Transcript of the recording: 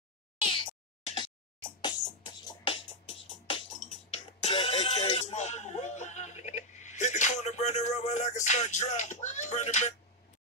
AK Smoke. Hit the corner, burning rubber like a stunt driver. Burning.